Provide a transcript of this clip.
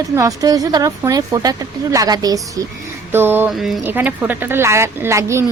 একটু নষ্ট হয়ে গেছিলো, তারপর ফোনের প্রোটেক্টরটা একটু লাগাতে এসেছি। তো এখানে প্রোটেক্টরটা লাগিয়ে।